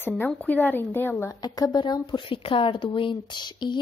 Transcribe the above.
Se não cuidarem dela, acabarão por ficar doentes e